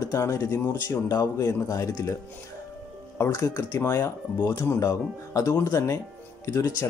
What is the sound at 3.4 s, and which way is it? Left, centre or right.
Speech, left.